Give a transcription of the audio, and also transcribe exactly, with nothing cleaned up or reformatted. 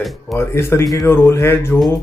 और इस तरीके का रोल है जो।